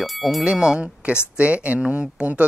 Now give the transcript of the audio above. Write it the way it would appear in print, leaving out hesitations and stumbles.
Un limón que esté en un punto